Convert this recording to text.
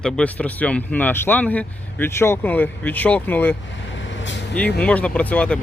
Быстросъём на шланги, відщолкнули, відщолкнули, і можна працювати.